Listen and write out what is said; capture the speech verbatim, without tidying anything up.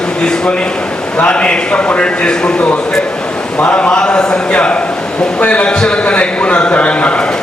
తీసుకొని దాన్ని ఎక్స్ట్రాపోలేట్ చేసుకుంటూ వస్తే మన మాల సంఖ్య ముప్పై లక్షల కన్నా ఎక్కువ ఉన్నారు తెలంగాణ.